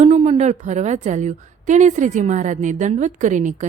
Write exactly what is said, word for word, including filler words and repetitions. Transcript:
મંડળ ફરવા ચાલ્યું. તેણે શ્રીજી મહારાજને દંડવત કરીને.